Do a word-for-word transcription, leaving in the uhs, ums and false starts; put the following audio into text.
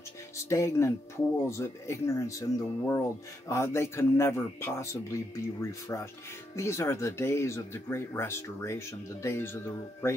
Stagnant pools of ignorance in the world, uh, they can never possibly be refreshed. These are the days of the Great Restoration, the days of the Great